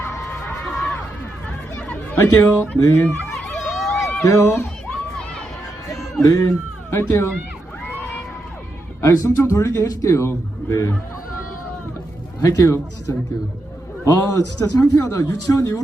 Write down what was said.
할게요. 네. 해요. 네, 할게요. 아니, 숨 좀 돌리게 해줄게요. 네. 할게요. 진짜 할게요. 아, 진짜 창피하다. 유치원 이후로.